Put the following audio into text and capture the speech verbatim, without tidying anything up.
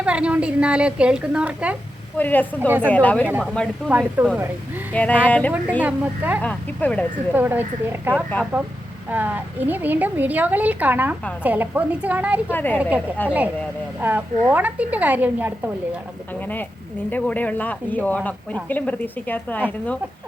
പറഞ്ഞുകൊണ്ടിരുന്നാല് കേൾക്കുന്നവർക്ക് ഒരു രസം തോന്നുകയില്ല, അവര് മ- മടുത്തു എന്ന് മടുത്തു എന്ന് പറയും. അതുകൊണ്ട് ഏതായാലും ഈ- നമുക്ക് ആ ഇപ്പൊ ഇവിടെ വെച്ച് ഇപ്പൊ ഇവിടെ വെച്ച് തീർക്കാം. അപ്പം ആ, ഇനി വീണ്ടും വീഡിയോകളിൽ കാണാം. ചിലപ്പോ ഒന്നിച്ച് കാണാതിരിക്കും അതെ, അതെ, അതെ, ഇടയ്ക്കൊക്കെ, അല്ലേ? അതെ, അതെ, അതെ. ആ, ഓണത്തിന്റെ കാര്യം ഇനി അടുത്ത കൊല്ലേ കാണാൻ പറ്റും. അങ്ങനെ നിന്റെ കൂടെയുള്ള ഈ ഓണം ഒരിക്കലും പ്രതീക്ഷിക്കാത്തതായിരുന്നു.